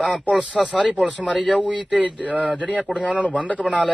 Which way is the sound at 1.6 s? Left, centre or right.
Right.